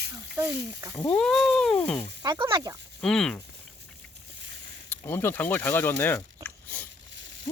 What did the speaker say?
어떠입니까? 달콤하죠? 엄청 단 걸 잘 가져왔네.